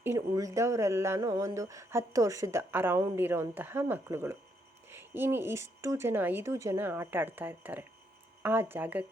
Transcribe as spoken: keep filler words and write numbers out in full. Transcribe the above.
ಇನ್ನು ಉಳಿದವರೆಲ್ಲನೂ ಒಂದು ಹತ್ತು ವರ್ಷದ ಅರೌಂಡ್ ಇರೋಂತಹ ಮಕ್ಕಳುಗಳು. ಇನ್ನು ಇಷ್ಟು ಜನ, ಐದು ಜನ ಆಟ ಆಡ್ತಾ ಇರ್ತಾರೆ ಆ ಜಾಗಕ್ಕೆ.